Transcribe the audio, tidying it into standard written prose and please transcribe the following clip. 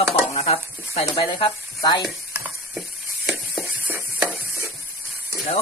ระป๋องนะครับ ใส่ลงไปเลยครับ ใส่ แล้วก็